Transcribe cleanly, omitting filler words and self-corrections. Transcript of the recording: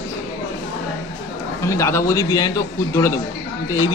আমি দাদা বৌদি বিরিয়ানি তো খুদ ধরে দেবো, কিন্তু এই।